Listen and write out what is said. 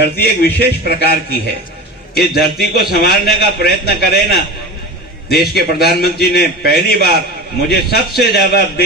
धरती एक विशेष प्रकार की है। इस धरती को संभालने का प्रयत्न करें ना। देश के प्रधानमंत्री ने पहली बार मुझे सबसे ज्यादा।